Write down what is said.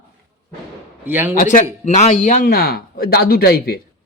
Young? আচ্ছা না, young না, ওই দাদু টাইপের।